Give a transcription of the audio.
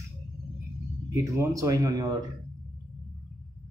It won't showing on your.